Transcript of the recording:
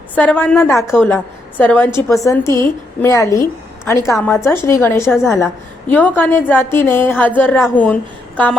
सर्वांना दाखवला. सर्वांची पसंती मिळाली आणि कामाचा श्री गणेशा झाला. युवकाने जातीने हजर राहून.